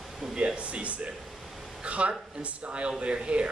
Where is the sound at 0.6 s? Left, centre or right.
Right.